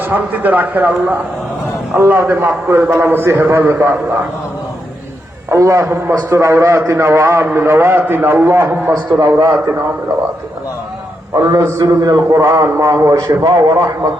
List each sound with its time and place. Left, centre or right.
0.0 s a man's voice: right
5.5 s a man's voice: right
8.9 s a man's voice: right
11.3 s a man's voice: right
13.4 s a man's voice: right